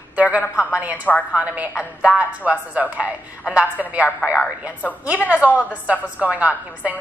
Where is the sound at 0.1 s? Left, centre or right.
Right.